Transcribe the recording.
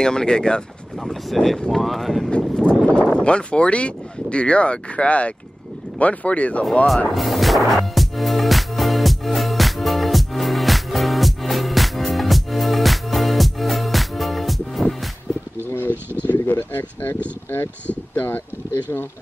I'm going to get, Gav? I'm going to say 140. 140? Dude, you're on crack. 140 is a lot. Just wanted you to go to xxx dot Ishmael.